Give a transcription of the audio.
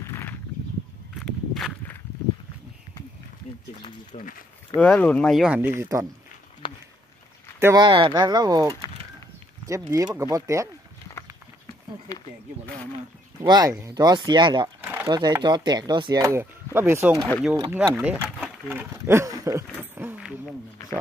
นี่เป็นดิจิตอล เออ รุ่นใหม่อยู่หั่นดิจิตอล แต่ว่าถ้าเราเก็บดีมันก็บ่แตก มันเคยแตกอยู่บ่แล้วเอามา ว้าย จอเสียแล้ว จอใส่จอแตก จอเสีย เออ เราไปส่งข่อยอยู่เฮือนเด้ คือม่งนั่นบ่